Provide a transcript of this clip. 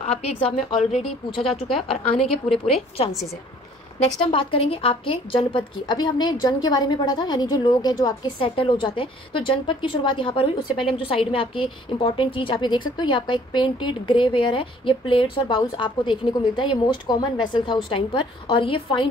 आपके एग्जाम में ऑलरेडी पूछा जा चुका है और आने के पूरे पूरे चांसेस है। नेक्स्ट हम बात करेंगे आपके जनपद की। अभी हमने जन के बारे में पढ़ा था, यानी जो लोग हैं जो आपके सेटल हो जाते हैं, तो जनपद की शुरुआत यहाँ पर हुई। उससे पहले हम जो साइड में आपके इंपॉर्टेंट चीज़ आप ये देख सकते हो, ये आपका एक painted grey where है। ये प्लेट्स और बाउल्स आपको देखने को मिलता है। ये most common vessel था उस टाइम पर और ये फाइंड।